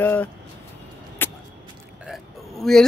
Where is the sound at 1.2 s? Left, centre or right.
Centre.